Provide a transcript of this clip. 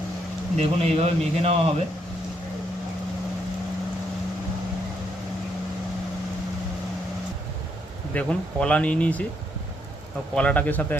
দেখুন এইভাবে মেখে নেওয়া হবে। দেখুন কলা নিয়ে নিয়েছি, তো কলাটাকে সাথে।